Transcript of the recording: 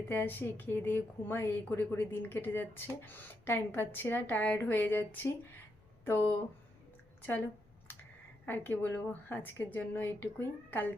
আসি, খেয়ে দিয়ে ঘুমাই, এই করে করে দিন কেটে যাচ্ছে। টাইম পাচ্ছি না, টায়ার্ড হয়ে যাচ্ছি। তো চলো আর কি বলবো, আজকের জন্য এইটুকুই। কাল।